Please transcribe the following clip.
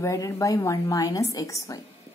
Divided by 1 minus xy.